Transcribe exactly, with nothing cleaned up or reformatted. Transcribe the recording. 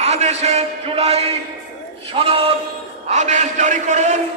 আদেশে জুলাই সনদ আদেশ জারি করুন।